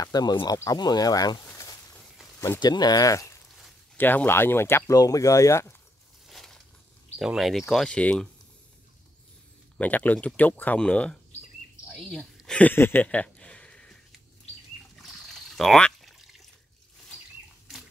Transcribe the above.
Tới 11 ống rồi nha các bạn. Mình chín nè. Chơi không lợi nhưng mà chấp luôn mới ghê á. Chỗ này thì có xiềng. Mà chắc lương chút chút không nữa. Đó.